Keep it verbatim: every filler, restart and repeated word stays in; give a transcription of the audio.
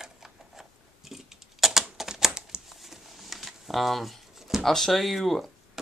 Um, I'll show you.